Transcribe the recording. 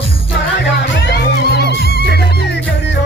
Mara ga-amụ ka.